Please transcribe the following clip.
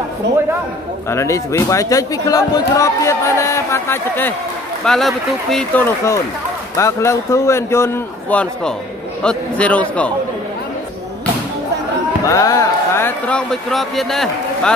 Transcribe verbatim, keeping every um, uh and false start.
ប្រាំមួយដង បាទ ឥឡូវនេះសវីវាយចេញពីក្លងមួយគ្រាប់ទៀត បាទណែ បាទ ដាច់ចកេះ បាទ លើបន្ទុកពីរទល់នឹងសូន្យ បាទ ក្លងពីរ and យន្តមួយ score អត់សូន្យ score បាទ ខ្សែត្រង់មួយគ្រាប់ទៀតណា បាទ។